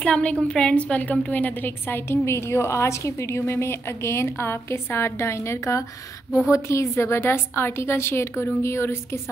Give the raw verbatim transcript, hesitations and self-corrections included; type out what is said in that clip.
अस्सलाम वालेकुम friends, welcome to another exciting video। आज की वीडियो में मैं अगेन आपके साथ डाइनर का बहुत ही ज़बरदस्त आर्टिकल शेयर करूंगी और उसके साथ।